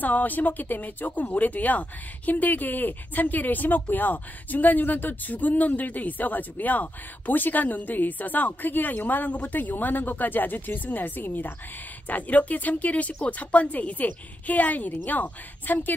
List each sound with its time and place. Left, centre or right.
0.0 s speech: left